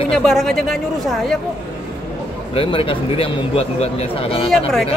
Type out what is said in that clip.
Punya barang aja nggak nyuruh saya kok. Berarti mereka sendiri yang membuat-buatnya seakan-akan. Iya, mereka.